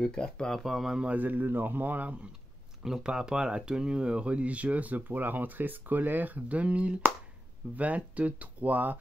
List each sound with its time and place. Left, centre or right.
0.0 s speech: centre
0.7 s a man's voice: centre
1.1 s speech: right
2.8 s speech: centre; by 8.9 s right